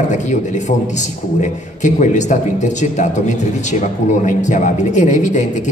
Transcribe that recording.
Guarda che io ho delle fonti sicure che quello è stato intercettato mentre diceva culona inchiavabile. Era evidente che